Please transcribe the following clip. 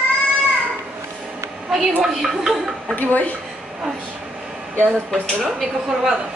Aquí voy. Aquí voy. Ay. Ya las has puesto, ¿no? Me he jorobado.